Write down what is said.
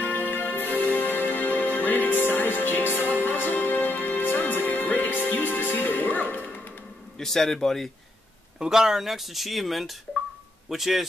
Planet-sized jigsaw puzzle? Sounds like a great excuse to see the world. You said it, buddy. And we got our next achievement, which is